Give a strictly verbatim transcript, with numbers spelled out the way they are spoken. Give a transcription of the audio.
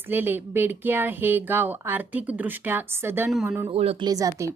असलेले बेडकिहाळ हे गाव आर्थिकदृष्ट्या सधन म्हणून ओळखले जाते.